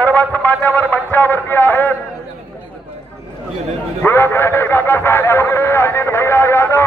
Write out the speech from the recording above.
सर्वच मान्यवर मंचावरती आहेत. युवक नेते काकासाहेब डोंगरे, अजित भैया यादव.